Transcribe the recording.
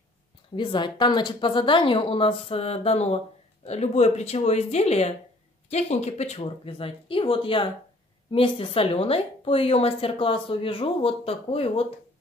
Вязать. Там, значит, по заданию у нас дано любое плечевое изделие в технике пэтчворк вязать. И вот я вместе с Аленой по ее мастер-классу вяжу вот такую вот.